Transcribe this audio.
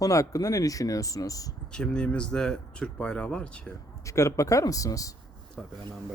Konu hakkında ne düşünüyorsunuz? Kimliğimizde Türk bayrağı var ki. Çıkarıp bakar mısınız? Tabii hemen.